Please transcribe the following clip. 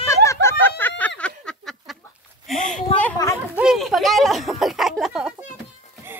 Pakai lo, pakai lo.